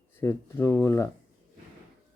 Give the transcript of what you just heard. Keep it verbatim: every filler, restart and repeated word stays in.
శత్రువుల.